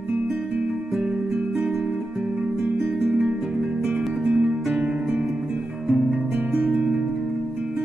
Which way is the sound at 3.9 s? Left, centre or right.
Centre.